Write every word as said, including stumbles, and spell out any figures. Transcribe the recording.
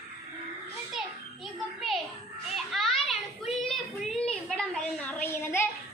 എന്നിട്ട് ഈ കുപ്പി ഏ, ആരാണ് ഫുള്ള് ഫുള്ള് ഇവിടം വരെ നിറയുന്നത്?